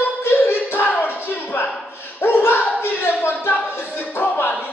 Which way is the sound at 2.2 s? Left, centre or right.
Left.